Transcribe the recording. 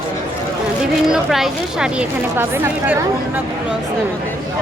বিভিন্ন প্রাইজের শাড়ি এখানে পাবেন আপনারা। ওড়নাগুলো আছে আমাদের।